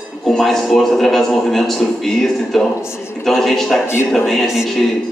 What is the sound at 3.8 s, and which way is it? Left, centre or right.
Speech, left.